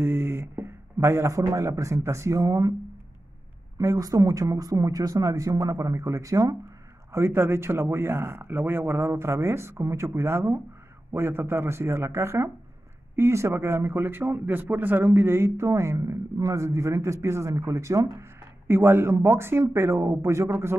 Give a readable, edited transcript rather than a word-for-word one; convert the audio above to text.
Vaya, la forma de la presentación. Me gustó mucho, me gustó mucho. Es una adición buena para mi colección. Ahorita, de hecho, la voy a guardar otra vez con mucho cuidado. Voy a tratar de resellar la caja y se va a quedar en mi colección. Después les haré un videito en unas diferentes piezas de mi colección. Igual unboxing, pero pues yo creo que solo